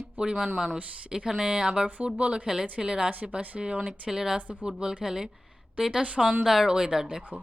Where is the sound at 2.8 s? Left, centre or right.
Centre.